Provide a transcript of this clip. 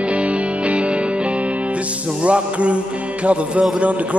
This is a rock group called the Velvet Underground.